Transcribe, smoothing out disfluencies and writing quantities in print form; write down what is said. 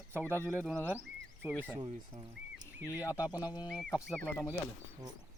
14 जुलै 2024 आहे. 24, हां. ही आता आपण कापसाच्या प्लॉटामध्ये आलो. हो.